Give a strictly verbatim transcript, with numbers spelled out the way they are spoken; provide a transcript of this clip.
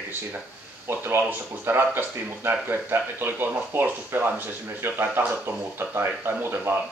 Siinä ottelun alussa, kun sitä ratkaistiin, mutta näetkö, että, että oliko omassa puolustuspelaamisessa esimerkiksi jotain tahdottomuutta tai, tai muuten vaan?